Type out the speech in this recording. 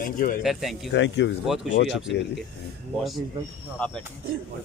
Sir, thank you. Thank you. बहुत खुशी हुई आपसे मिलके। आप बैठे।